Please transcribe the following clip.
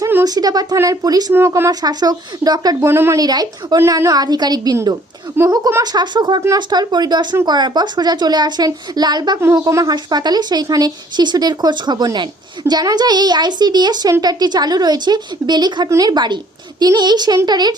মুর্শিদাবাদ থানার পুলিশ মহকুমা শাসক ডক্টর বনমালী রায়, অন্যান্য আধিকারিকবৃন্দ। মহকুমা শাসক ঘটনাস্থল পরিদর্শন করার পর সোজা চলে আসেন লালবাগ মহকুমা হাসপাতালে। সেইখানে শিশুদের খোঁজ খবর নেন। জানা যায়, এই আইসিডিএস সেন্টারটি চালু রয়েছে বেলি খাতুনের বাড়ি। তিনি এই সেন্টারের।